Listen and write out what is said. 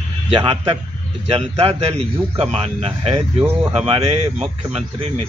जहां तक जनता दल यू का मानना है, जो हमारे मुख्यमंत्री।